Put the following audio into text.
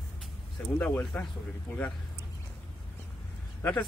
Segunda vuelta sobre mi pulgar. La tercera.